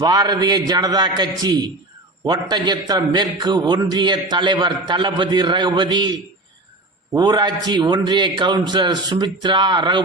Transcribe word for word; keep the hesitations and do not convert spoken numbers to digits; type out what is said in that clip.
பாரதிய ஜனதா கட்சி ஒட்டன்சத்திரம் மேற்கு ஒன்றிய தலைவர் தளபதி ரகுபதி, ஊராட்சி ஒன்றிய கவுன்சிலர் சுமித்ரா ரகு.